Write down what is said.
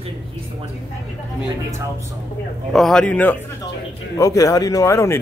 He's the one that needs help, so. Oh, how do you know? Okay, how do you know I don't need